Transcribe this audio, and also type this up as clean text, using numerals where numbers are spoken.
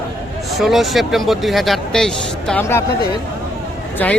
16 September 2023। তা আমরা আপনাদের।